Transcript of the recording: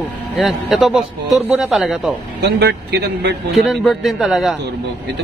Ayan. Ito boss, turbo na talaga to. Kinonvert po. Kinonvert din talaga. Turbo. Ito.